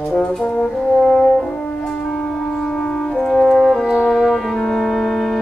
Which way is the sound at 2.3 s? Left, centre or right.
Centre.